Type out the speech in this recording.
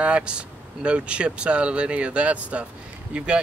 Cracks, no chips out of any of that stuff. You've got